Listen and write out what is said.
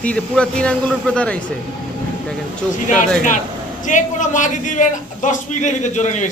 পুরো 3 আঙ্গুলের উপরে দাঁড়াইছে। দেখেন চোখটা দেখেন। যে কোনো মাদি দিবেন 10 মিনিটের ভিতরে জোড়া নেবে।